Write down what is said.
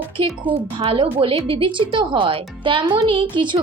পক্ষে খুব ভালো বলে বিবেচিত হয়। তেমনই কিছু।